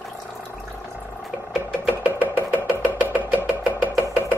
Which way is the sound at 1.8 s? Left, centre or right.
Right.